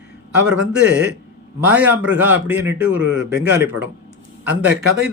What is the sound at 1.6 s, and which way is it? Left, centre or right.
Speech, centre.